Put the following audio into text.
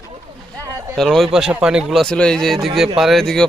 কারণ ওই পাশে পানিগুলো ছিল, এই যে এদিকে পাড়ের দিকে।